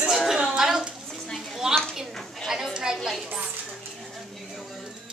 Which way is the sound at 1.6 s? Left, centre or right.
Centre.